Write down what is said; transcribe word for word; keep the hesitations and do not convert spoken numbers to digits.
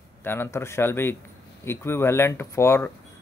त्यानंतर shall be equivalent for.